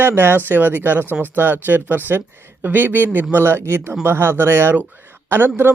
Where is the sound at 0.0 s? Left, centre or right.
Right.